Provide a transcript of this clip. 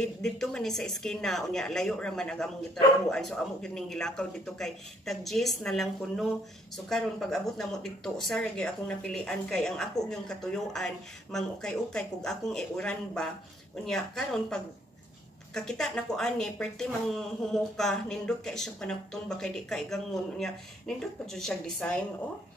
Didto man ni sa eskina, unya layo ra man ang among gitrabahoan, so amo gyud ning gilakaw dito kay tag-G's na lang kuno. So karon pag abot namo didto, usa ra gyud akong napilian kay ang ako gyung katuyuan mang ukay-ukay kug akong iuran ba. Unya karon pag kakita nako ani, perti mang humuka, nindot kay siya panapton ba kay di ka igangon. Unya nindot pa jud siya design oh.